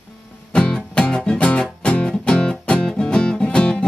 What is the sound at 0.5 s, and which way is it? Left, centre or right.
Music, centre.